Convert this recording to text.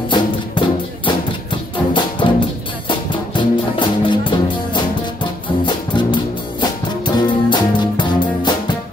(no speech)